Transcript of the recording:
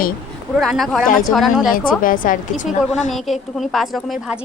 পুরো রান্নাঘর আমার ছড়ানো, দেখো। ব্যাস আর কিছু কিছুই করবো না, মেয়েকে একটুখানি 5 রকমের ভাজি।